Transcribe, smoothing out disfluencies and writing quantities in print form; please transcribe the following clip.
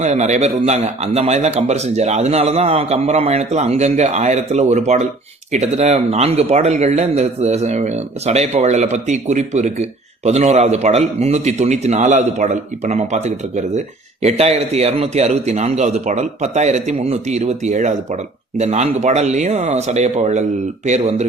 நிறைய பேர் இருந்தாங்க. அந்த மாதிரி தான் கம்பர் செஞ்சார். அதனால தான் கம்பராமாயணத்தில் அங்கங்கே 1000ல் ஒரு பாடல், கிட்டத்தட்ட 4 பாடல்களில் இந்த சடையப்ப வள்ளலை பற்றி குறிப்பு இருக்கு. 11வது பாடல், 394வது பாடல் இப்போ நம்ம பார்த்துக்கிட்டு இருக்கிறது, 8264வது பாடல், 10327வது பாடல். இந்த 4 பாடல்லையும் சடையப்ப வள்ளல் பேர் வந்து.